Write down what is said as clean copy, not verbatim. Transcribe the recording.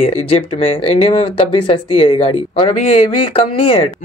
है इजिप्ट में, इंडिया में तब भी सस्ती है ये गाड़ी। और अभी ये भी कम नहीं है।